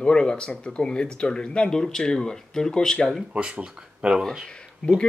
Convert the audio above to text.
Horabox.com'un editörlerinden Doruk Çelebi var. Doruk, hoş geldin. Hoş bulduk. Merhabalar. Bugün